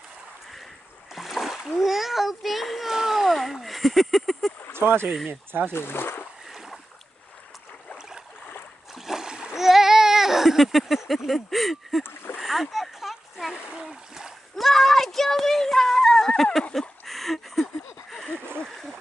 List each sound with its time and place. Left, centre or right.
1.1 s splash: centre
1.8 s a sound: centre
4.7 s speech: right
5.3 s speech: right
5.7 s speech: left
9.0 s splash: centre
9.5 s a sound: centre
11.2 s speech: centre
12.4 s splash: centre
14.6 s speech: centre
17.0 s a sound: centre